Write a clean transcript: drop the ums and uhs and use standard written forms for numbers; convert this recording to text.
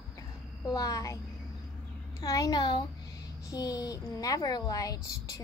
lie. I know he never lied to.